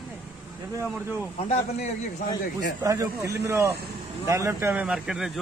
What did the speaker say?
ଏବେ ଆମର ଯୋଉ ଥଣ୍ଡା ପାନି। ପୁଷ୍ପା ଯୋଉ ଫିଲ୍ମର ଡାଇଲଗଟା ଏବେ ମାର୍କେଟରେ।